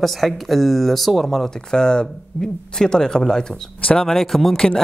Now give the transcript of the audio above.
بس حق الصور مالتك، ففي طريقه بال iTunes. السلام عليكم، ممكن.